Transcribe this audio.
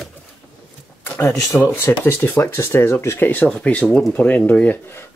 Just a little tip, this deflector stays up, just get yourself a piece of wood and put it under here.